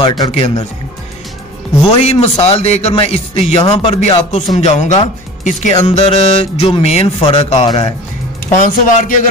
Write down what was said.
Inverter के अंदर से। वही मिसाल देकर मैं इस यहाँ पर भी आपको समझाऊंगा इसके अंदर जो मेन फ़र्क आ रहा है। 500 वाट की अगर।